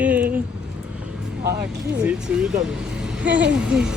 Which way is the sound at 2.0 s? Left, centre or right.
Centre.